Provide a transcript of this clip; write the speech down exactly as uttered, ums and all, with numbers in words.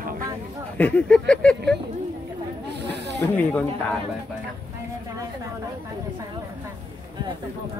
ไม่มีคนตาย ไปไป ไปไปไปไปไปไป